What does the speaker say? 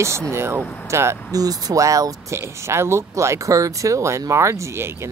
Tish knew, News 12 Tish. I look like her too, and Margie Aiken.